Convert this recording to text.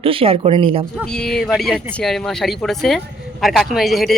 একটু শেয়ার করে নিলাম। দিয়ে বাড়ি যাচ্ছি, আর মা শাড়ি পরেছে, আর কাকিমা এই যে হেঁটে।